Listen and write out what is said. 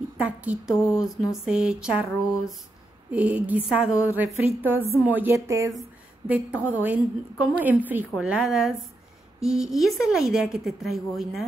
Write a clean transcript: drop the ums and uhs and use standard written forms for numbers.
Taquitos, no sé, charros, guisados, refritos, molletes, de todo, como en frijoladas. Y esa es la idea que te traigo hoy, nada.